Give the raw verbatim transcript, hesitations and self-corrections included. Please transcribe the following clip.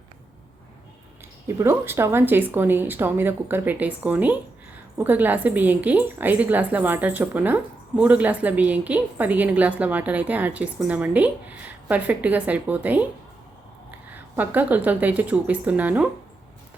ఇప్పుడు stove on చేసుకొని stove మీద కుక్కర్ పెట్టేసుకొని ఒక గ్లాసు బియ్యంకి ఐదు గ్లాసుల వాటర్ చొప్పున మూడు గ్లాసుల బియ్యంకి పదిహేను గ్లాసుల వాటర్ అయితే యాడ్ చేసుకుందామండి. పర్ఫెక్ట్గా సరిపోతాయి. పక్కా కొలతలతో అయితే చూపిస్తున్నాను.